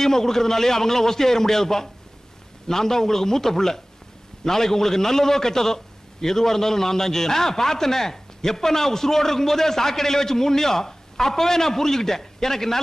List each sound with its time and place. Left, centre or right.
0.0 s a man's voice: centre